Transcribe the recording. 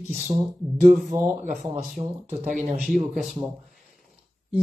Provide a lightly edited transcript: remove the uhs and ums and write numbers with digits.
Qui sont devant la formation TotalEnergies au classement.